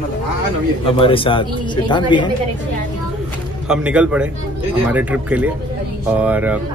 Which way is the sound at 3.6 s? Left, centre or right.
Centre.